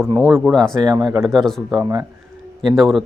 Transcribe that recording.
ஒரு நூல் கூட அசையாமல், கடுத்தார சுற்றாமல், எந்த ஒரு